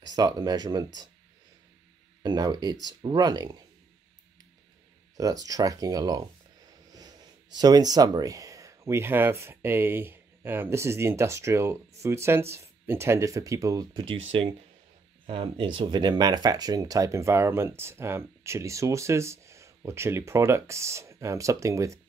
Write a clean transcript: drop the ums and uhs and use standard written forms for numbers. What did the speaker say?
I start the measurement, and now it's running. So that's tracking along. So in summary, we have a this is the industrial FoodSense intended for people producing in sort of in a manufacturing type environment, chili sauces or chili products, something with